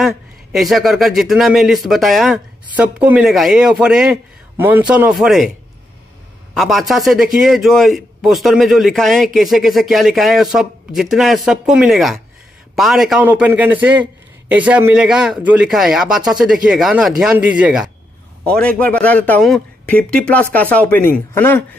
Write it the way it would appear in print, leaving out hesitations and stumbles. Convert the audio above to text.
ऐसा कर कर जितना मैं लिस्ट बताया सबको मिलेगा। ये ऑफर है, मानसून ऑफर है। आप अच्छा से देखिए, जो पोस्टर में जो लिखा है, कैसे कैसे क्या लिखा है, सब जितना है सबको मिलेगा। पार अकाउंट ओपन करने से ऐसा मिलेगा जो लिखा है। आप अच्छा से देखिएगा ना, ध्यान दीजिएगा। और एक बार बता देता हूँ, 50+ कासा ओपनिंग है ना।